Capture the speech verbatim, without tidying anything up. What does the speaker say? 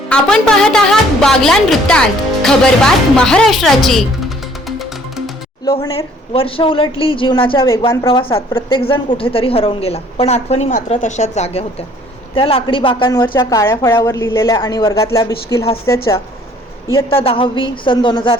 आपण पाहत आहात बागलाण वृत्तांत, खबरबात महाराष्ट्राची. लोहणेर. वर्ष उलटली. जीवनाच्या वेगवान प्रवासात प्रत्येकजण कुठेतरी हरवून गेला, पण आठवणी मात्र तशाच जाग्या होत्या. त्या लाकडी बाकांवरच्या काळ्या फळ्यावर लिहिलेल्या आणि वर्गातल्या मिश्किल हास्याच्या. इयत्ता दहावी, सन दोन हजार.